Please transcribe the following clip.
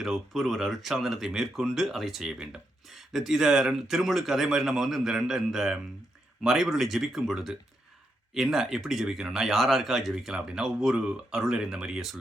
ஒவ்வொரு அருட்சாதனத்தை மேற்கொண்டு அதை செய்ய வேண்டும். இதை திருமுழுக்கு அதே மாதிரி நம்ம வந்து இந்த மறைபொருளை ஜெபிக்கும் பொழுது எப்படி ஜெபிக்கணும்னா, யாராருக்காக ஜெபிக்கலாம் அப்படின்னா, ஒவ்வொரு அருள் நிறைந்த மரியை.